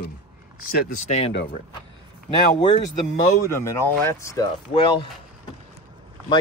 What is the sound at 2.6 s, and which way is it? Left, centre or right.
Speech, centre.